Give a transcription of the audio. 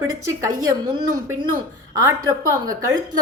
பிடிச்சு கையை முன்னும் பின்னும் ஆட்டுறப்போ அவங்க கழுத்துல.